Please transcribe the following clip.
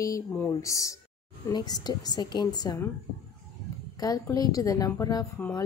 Moles. Next, second sum. Calculate the number of